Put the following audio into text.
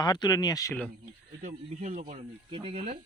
পাহাড় তুলে নিয়ে আসছিল। এটা বিশল্যকরণী, কেটে গেলে।